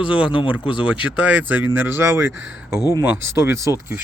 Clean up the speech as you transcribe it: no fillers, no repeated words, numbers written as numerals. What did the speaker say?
Кузова, номер кузова читається, він не ржавий, гума 100%.